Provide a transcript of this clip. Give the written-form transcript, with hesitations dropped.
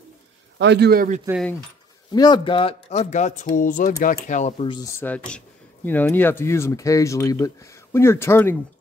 I do everything. I mean, I've got tools, I've got calipers and such, you know, and you have to use them occasionally, but when you're turning